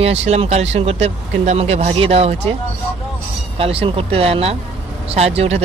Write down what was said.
আমি আসছিলাম কালেকশন করতে, কিন্তু আমাকে ভাগিয়ে দেওয়া হয়েছে, কালেকশন করতে দেয় না, সাহায্য উঠাতে।